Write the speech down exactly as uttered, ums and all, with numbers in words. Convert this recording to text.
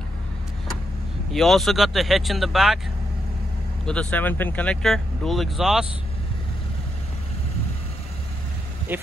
You also got the hitch in the back with a seven pin connector, dual exhaust. If